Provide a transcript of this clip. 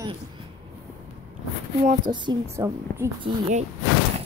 Who wants to see some GTA?